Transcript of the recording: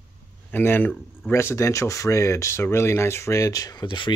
And then residential fridge. So really nice fridge with the free.